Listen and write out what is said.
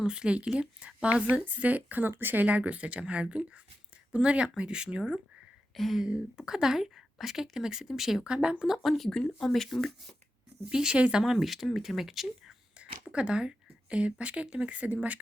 Konusuyla ilgili bazı size kanıtlı şeyler göstereceğim her gün. Bunları yapmayı düşünüyorum. Bu kadar. Başka eklemek istediğim şey yok. Ben buna 12 gün, 15 gün bir şey zaman biçtim bitirmek için. Bu kadar. Başka eklemek istediğim başka